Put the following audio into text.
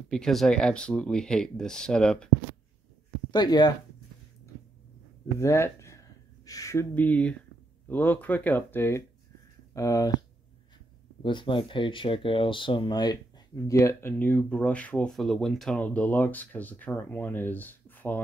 Because I absolutely hate this setup. But yeah, that should be a little quick update. With my paycheck, I also might get a new Brushwolf for the Wind Tunnel Deluxe, because the current one is falling.